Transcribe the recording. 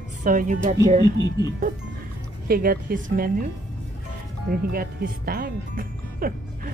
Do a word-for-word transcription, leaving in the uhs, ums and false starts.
So you got your, he got his menu, he got his tag.